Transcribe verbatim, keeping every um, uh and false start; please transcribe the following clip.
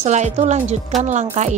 Setelah itu lanjutkan langkah